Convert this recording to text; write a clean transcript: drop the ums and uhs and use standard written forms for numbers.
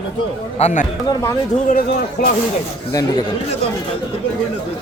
আর নাই। মানে ধুয়ে খোলা খুলি। দেন, ঢুকে দেন।